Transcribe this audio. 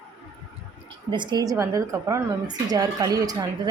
இந்த ஸ்டேஜ் வந்ததுக்கப்புறம் நம்ம மிக்ஸி ஜார் கழுவி வச்ச அந்த.